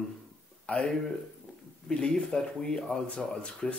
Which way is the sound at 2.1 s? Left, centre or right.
Centre.